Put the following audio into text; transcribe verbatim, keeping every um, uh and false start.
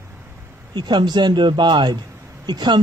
He comes in to abide. He comes